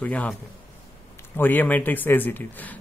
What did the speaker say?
यहाँ पे, और ये matrix as it is.